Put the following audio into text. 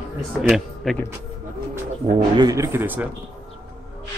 예, thank you. 오, 여기 이렇게 돼 있어요?